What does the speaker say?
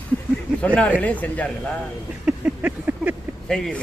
சொன்னார்களே, செஞ்சார்களா? செய்வீர்கள்.